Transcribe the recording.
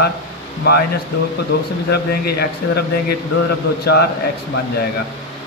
Minus 2 को 2 से भी ज़रब देंगे, एक्स से ज़रब देंगे तो 2 ज़रब 2 4 एक्स बन जाएगा।